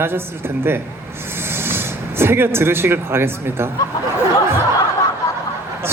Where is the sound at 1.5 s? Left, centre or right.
Right.